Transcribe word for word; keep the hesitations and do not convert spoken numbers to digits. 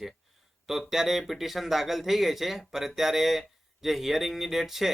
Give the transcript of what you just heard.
તો અત્યારે પિટિશન દાખલ થઈ ગઈ છે, પર અત્યારે જે હિયરિંગની ડેટ છે.